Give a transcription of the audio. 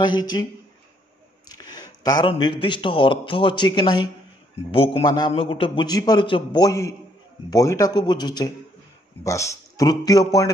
ହେଇଛି, ତାର ନିର୍ଦ୍ଦିଷ୍ଟ ଅର୍ଥ ଅଛି କି ନାହିଁ। ବୁକ୍ ମାନେ ଆମେ ଗୋଟେ ବୁଝିପାରୁଛେ ବହି, ବହିଟାକୁ ବୁଝୁଛେ, ବାସ୍। ତୃତୀୟ ପଏଣ୍ଟ।